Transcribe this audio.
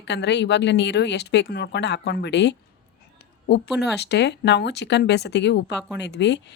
ಯಾಕಂದರೆ ಇವಾಗಲೇ ನೀರು ಎಷ್ಟು ಬೇಕು ನೋಡ್ಕೊಂಡು ಹಾಕ್ಕೊಂಡ್ಬಿಡಿ. ಉಪ್ಪು ಅಷ್ಟೇ, ನಾವು ಚಿಕನ್ ಬೇಸತ್ತಿಗೆ ಉಪ್ಪು ಹಾಕ್ಕೊಂಡಿದ್ವಿ.